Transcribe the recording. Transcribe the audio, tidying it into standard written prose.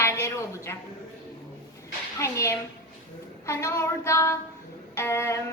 Yerleri olacak. Hani orada.